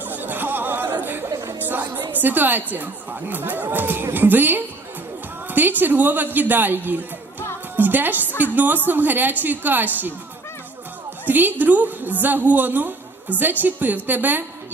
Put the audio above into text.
Ситуація. Ти чергова в їдальні. Йдеш з підносом гарячої каші. Твій друг з загону зачепив тебе.